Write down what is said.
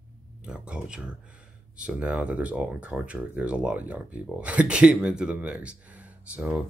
Now, culture. So now that there's alt and culture, there's a lot of young people that came into the mix. So.